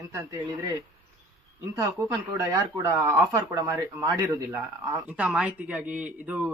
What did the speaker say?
ಎಂತ ಅಂತ ಹೇಳಿದ್ರೆ, ಇಂತಹ ಕೂಪನ್ ಕೂಡ ಯಾರು ಕೂಡ ಆಫರ್ ಕೂಡ ಮಾಡಿರುವುದಿಲ್ಲ. ಇಂತಹ ಮಾಹಿತಿಗಾಗಿ ಇದು.